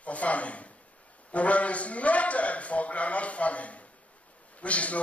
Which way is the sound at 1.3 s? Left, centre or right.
Left.